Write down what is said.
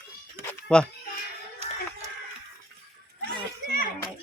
വാ.